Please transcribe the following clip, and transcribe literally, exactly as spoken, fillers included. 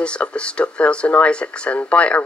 Of the Stutfields and Isaacson by a.